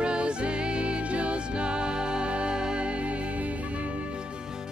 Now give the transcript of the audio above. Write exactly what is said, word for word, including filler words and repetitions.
Angel's Night.